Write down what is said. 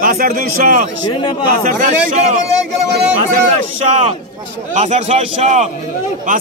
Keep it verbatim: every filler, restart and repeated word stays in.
পাঁচ হাজার দুইশো, পাঁচ হাজার চারশো, পাঁচ হাজার চারশো, পাঁচ হাজার ছয়শো।